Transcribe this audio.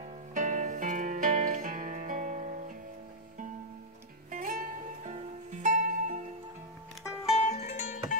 (no speech)